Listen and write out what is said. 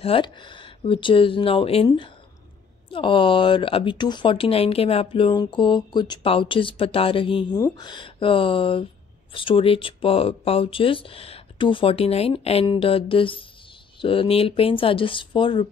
Which is now in. और अभी 249 के मैं आप लोगों को कुछ पाउचेस बता रही हूँ, storage pouches 249, and this nail paints are just for.